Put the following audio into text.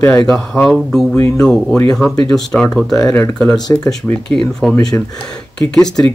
पे आएगा how do we know, और यहाँ पे जो स्टार्ट होता है रेड कलर से कश्मीर की इंफॉर्मेशन कि किस तरीके।